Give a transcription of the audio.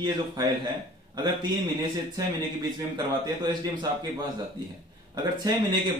ये जो फाइल है अगर 3 महीने से 6 महीने के बीच में हम करवाते हैं तो एसडीएम साहब के पास जाती है। अगर 6 महीने के